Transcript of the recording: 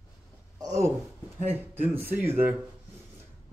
Oh, hey, didn't see you there.